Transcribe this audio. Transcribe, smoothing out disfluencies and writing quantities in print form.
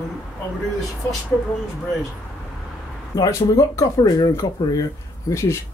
I will do this phosphor bronze brazing. Right, so we've got copper here and copper here, and this is